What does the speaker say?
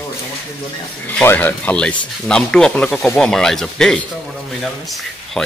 হয়, ভাল লাগিছে। নামটো আপোনালোকক ক'ব আমাৰ ৰাইজক দেই। মোৰ নাম মৃণাল মেচ। হয়।